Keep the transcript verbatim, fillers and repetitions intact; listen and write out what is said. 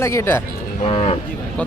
নাকি এটা? কত?